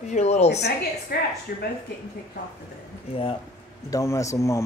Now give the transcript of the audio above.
Your little. If I get scratched, you're both getting kicked off the bed. Yeah. Don't mess with mama.